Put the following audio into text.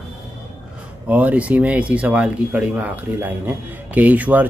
और इसी में, इसी सवाल की कड़ी में आखिरी लाइन है कि ईश्वर।